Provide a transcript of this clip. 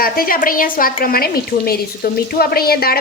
સાથે જ આપણે અહીંયા સ્વાદ પ્રમાણે મીઠું ઉમેરીશું. તો મીઠું આપણે અહીંયા દાળ